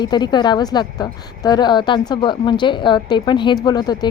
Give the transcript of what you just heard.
काहीतरी करावंच लागतं. तर त्यांचं म्हणजे ते पण हेच बोलत होते.